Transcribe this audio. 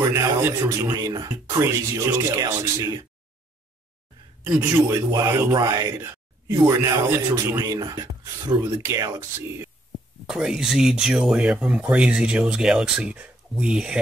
Are now entering Crazy Joe's Galaxy. Enjoy the wild ride. You are now entering through the galaxy. Crazy Joe here from Crazy Joe's Galaxy. We